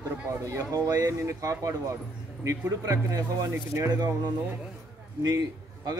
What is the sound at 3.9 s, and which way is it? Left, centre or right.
Speech, right.